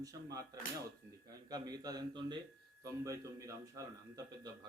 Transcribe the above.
అంశం మాత్రమే అవుతుంది. ఇంకా మిగతాది ఎంత ఉంది? 99 అంశాలు. అంత పెద్ద.